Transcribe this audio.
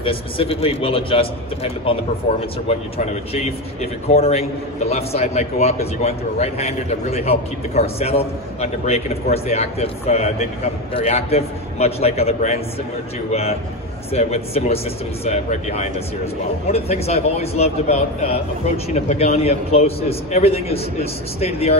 That specifically will adjust depending upon the performance or what you're trying to achieve. If you're cornering, the left side might go up as you're going through a right-hander to really help keep the car settled under brake. And of course, they become very active, much like other brands similar to with similar systems right behind us here as well. One of the things I've always loved about approaching a Pagani up close is everything is state-of-the-art.